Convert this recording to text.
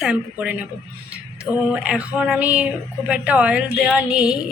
Shampoo করে নেব। তো এখন আমি খুব একটা অয়েল দেওয়া নেই।